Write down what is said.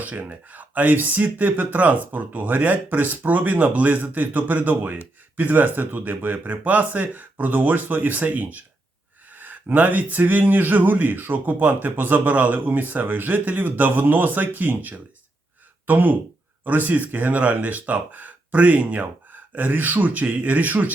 Машини, а й всі типи транспорту горять при спробі наблизитись до передової, підвести туди боєприпаси, продовольство і все інше. Навіть цивільні «Жигулі», що окупанти позабирали у місцевих жителів, давно закінчились. Тому російський генеральний штаб прийняв рішуче.